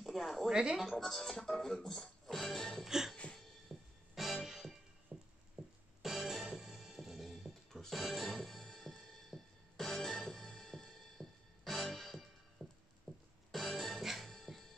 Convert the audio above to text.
Ready? And then you press this one.